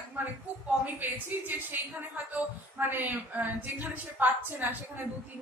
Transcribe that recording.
মানে খুব কমই পেয়েছি যে সেইখানে হয়তো মানে যেখানে সে পাচ্ছে না সেখানে 2-3।